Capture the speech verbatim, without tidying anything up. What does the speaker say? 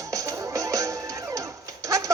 Hát.